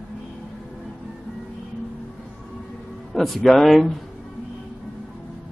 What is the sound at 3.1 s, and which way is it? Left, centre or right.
Speech, centre.